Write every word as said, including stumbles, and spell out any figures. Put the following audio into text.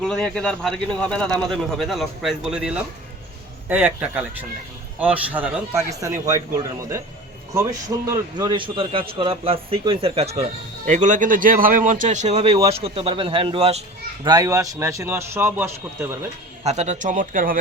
এগুলো নিয়ে কিন্তু আর বার্গেনিং হবে না, দামাদামি হবে না, লক প্রাইস বলে দিলাম। এই একটা কালেকশন দেখেন, অসাধারণ পাকিস্তানি হোয়াইট গোল্ডের মধ্যে খুবই সুন্দর জরি সুতার কাজ করা প্লাস সিকোয়েন্সের কাজ করা। এগুলো কিন্তু যেভাবে মন চায় সেভাবেই ওয়াশ করতে পারবেন, hand wash, dry wash, machine wash সব ওয়াশ করতে পারবেন। হাতাটা চমৎকারভাবে।